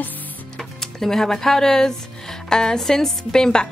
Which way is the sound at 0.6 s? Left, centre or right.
Centre.